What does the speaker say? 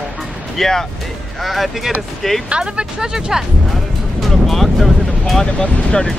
Yeah, I think it escaped. Out of a treasure chest. Out of some sort of box that was in the pond. It must have started